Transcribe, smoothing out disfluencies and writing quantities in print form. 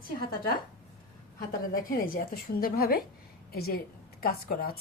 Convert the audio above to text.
হাতাটা দেখেন, এই যে এত সুন্দরভাবে এই যে কাজ করা আছে।